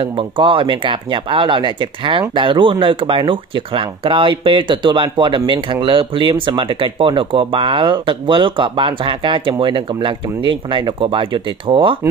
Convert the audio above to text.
និងបង្កឲ្យមានការភ្ញាក់ផ្អើលដល់អ្នកជិតខាងដែលរស់នៅក្បែរនោះជាខ្លាំង។ ក្រោយពេលទទួលបានព័ត៌មានខាងលើភ្លាម សមត្ថកិច្ចប៉ុស្តិ៍នគរបាលទឹកវិលក៏បានសហការជាមួយនឹងកម្លាំងជំនាញផ្នែកនគរបាលយុត្តិធម៌។